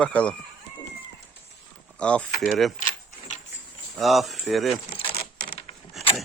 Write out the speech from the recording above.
Bakalım. Aferin. Aferin.